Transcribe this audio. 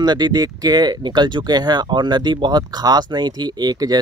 नदी देख के निकल चुके हैं और नदी बहुत ख़ास नहीं थी, एक जैसी।